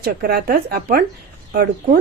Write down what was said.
चक्रातच आपण अडकून.